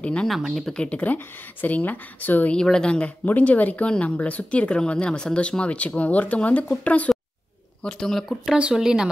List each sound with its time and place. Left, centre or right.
0.0 s speech: left
0.3 s speech: centre
0.7 s speech: left
2.5 s speech: centre
3.3 s speech: left
8.1 s speech: centre
8.5 s speech: centre